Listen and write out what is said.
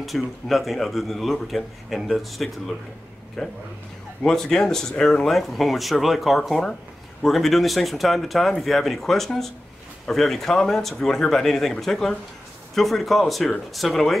To nothing other than the lubricant, and doesn't stick to the lubricant. Okay? Once again, this is Aaron Lang from Homewood Chevrolet Car Corner. We're going to be doing these things from time to time. If you have any questions, or if you have any comments, or if you want to hear about anything in particular, feel free to call us here at 708.